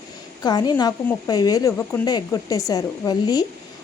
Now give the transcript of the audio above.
కానీ నాకు 30,000 ఇవ్వకుండా ఎగ్గొట్టేశారు. వల్లి.